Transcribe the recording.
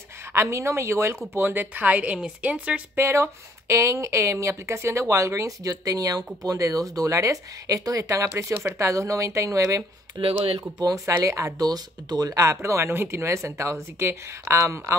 A mí no me llegó el cupón de Tide en mis inserts, pero en mi aplicación de Walgreens yo tenía un cupón de $2. Estos están a precio de oferta de $2.99. Luego del cupón sale a $2, ah, perdón, a 99 centavos. Así que